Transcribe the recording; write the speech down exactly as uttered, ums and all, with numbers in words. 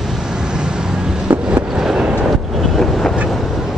(no speech)